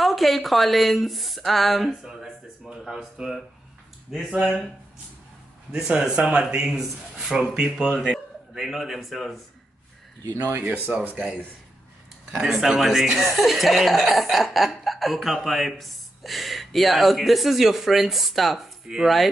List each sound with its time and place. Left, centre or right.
0.0 s a man's voice: centre
5.7 s a man's voice: centre
7.9 s a man's voice: centre
10.9 s speech: right
12.4 s speech: centre